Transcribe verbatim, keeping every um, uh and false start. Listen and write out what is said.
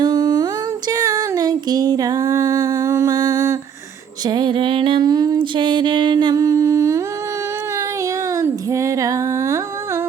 జానకి రామ శరణం శరణం అయోధ్య రామ.